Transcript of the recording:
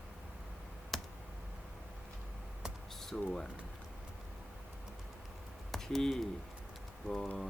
ส่วน ที่ บ